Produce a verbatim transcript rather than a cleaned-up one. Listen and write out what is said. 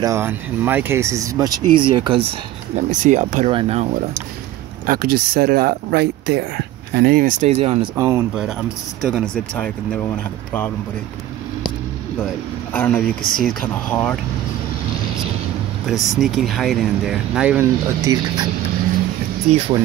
On. In my case, it's much easier because let me see, I'll put it right now. What I, I could just set it out right there, and it even stays there on its own. But I'm still gonna zip tie it because I never wanna have a problem with it. But I don't know if you can see, it's kinda hard, but it's sneaking hiding in there. Not even a thief, a thief would.